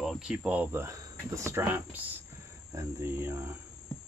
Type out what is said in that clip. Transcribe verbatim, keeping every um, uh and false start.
I'll keep all the, the straps and the uh,